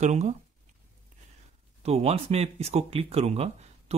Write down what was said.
करूंगा। तो वंस मैं इसको क्लिक करूंगा तो